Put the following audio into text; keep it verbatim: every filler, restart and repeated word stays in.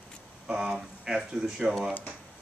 Um, after the Shoah.